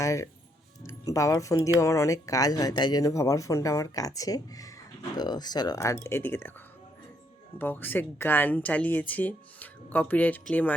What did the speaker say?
আর বাবার ফোন দিয়েও আমার অনেক কাজ হয়, তাই জন্য বাবার ফোনটা আমার কাছে। তো চলো, আর এদিকে দেখো বক্সে গান চালিয়েছি, কপিরাইট ক্লেম।